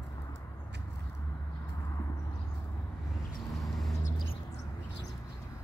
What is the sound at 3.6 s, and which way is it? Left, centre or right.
Vehicle, centre.